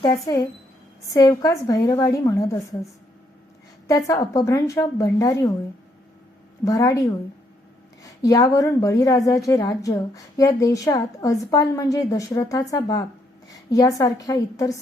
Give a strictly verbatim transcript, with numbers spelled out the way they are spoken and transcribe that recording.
त्याचे सेवकास भैरवाडी म्हणत असत. त्याचा अपभ्रंश भंडारी होय, भराडी होय. यावरून बळीराजाचे राज्य या देशात अजपाल म्हणजे दशरथाचा बाप यासारख्या इतर.